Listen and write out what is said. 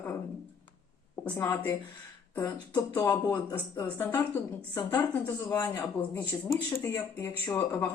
знати. Тобто або стандартне дозування, або вдвічі збільшити, якщо вага.